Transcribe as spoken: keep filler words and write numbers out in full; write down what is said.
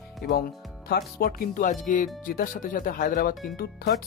এবং third spot কিন্তু আজকে জেতার সাথে সাথে হায়দ্রাবাদ কিন্তু থার্ড।